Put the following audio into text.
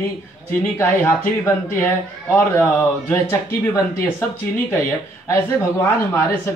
चीनी का ही हाथी भी बनती है और जो है चक्की भी बनती है, सब चीनी का ही है। ऐसे भगवान हमारे सब।